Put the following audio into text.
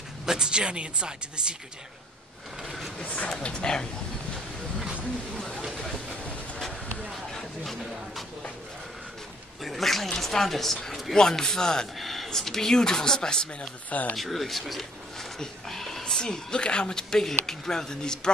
Let's journey inside to the secret area. The silent area. McLean has found us one fern. It's a beautiful specimen of the fern. Truly exquisite. See, look at how much bigger it can grow than these.